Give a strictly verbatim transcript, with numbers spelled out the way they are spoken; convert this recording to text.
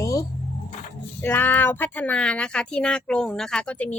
ลาวพัฒนานะคะที่หน้ากรงนะคะ ก็จะมี